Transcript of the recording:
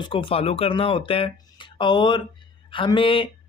उसको फॉलो करना होता है और हमें।